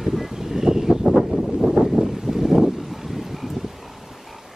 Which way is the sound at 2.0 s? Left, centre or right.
Centre.